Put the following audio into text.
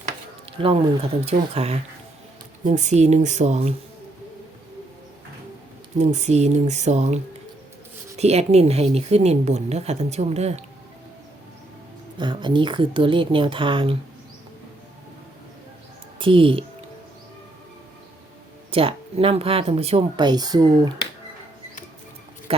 ล่องมือค่ะท่านผู้ชมค่ะ14 12 14 12ที่แอดเน้นให้นี่คือเน้นบนเด้อค่ะท่านผู้ชมเด้อ อันนี้คือตัวเลขแนวทาง ที่ จะนำพาท่านผู้ชมไปสู่